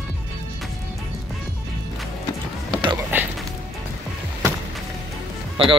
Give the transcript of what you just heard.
Давай. Пока.